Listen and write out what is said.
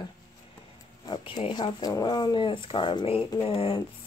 Okay, health and wellness, car maintenance.